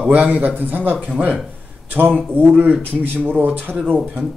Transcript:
모양이 같은 삼각형을 점 O를 중심으로 차례로